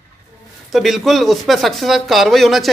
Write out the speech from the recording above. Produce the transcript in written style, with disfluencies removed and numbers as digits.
तो बिल्कुल उस पर सख्त से सख्त कार्रवाई होना चाहिए।